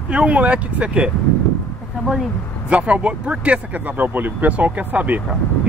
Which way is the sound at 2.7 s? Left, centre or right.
Centre.